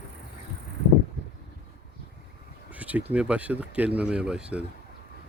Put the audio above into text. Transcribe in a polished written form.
Şu çekmeye başladık, gelmemeye başladı.